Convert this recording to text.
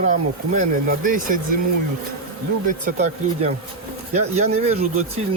Рамок, у мене на 10 зимують. Любиться так людям. Я не вижу доцільно.